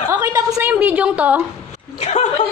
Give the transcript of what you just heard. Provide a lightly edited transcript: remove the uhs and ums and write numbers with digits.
Okay, tapos na yung video to.